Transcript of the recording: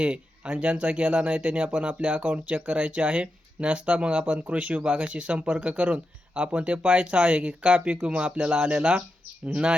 आणि ज्यांचा गेला नाही त्यांनी आपण आपले अकाउंट चेक करायचे आहे. नसता मग आपण कृषी विभागाशी संपर्क करून आपण ते पाहायचं आहे की का पीक विमा आपल्याला आलेला नाही.